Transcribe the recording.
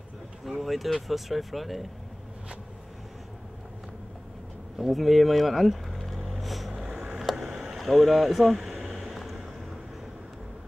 So, heute First Try Friday. Da rufen wir hier mal jemanden an. Ich glaube, da ist er.